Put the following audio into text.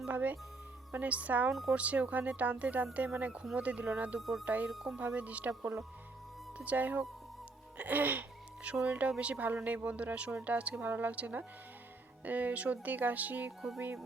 ভাবে মানে সাউন্ড করছে ওখানে টানতে টানতে, মানে ঘুমোতে দিল না দুপুরটা, এরকমভাবে ডিস্টার্ব করলো। তো যাই হোক, শরীরটাও বেশি ভালো নেই বন্ধুরা, শরীরটা আজকে ভালো লাগছে না, সর্দি কাশি খুবই।